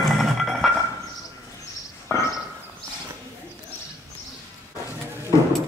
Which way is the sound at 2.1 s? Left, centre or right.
Left.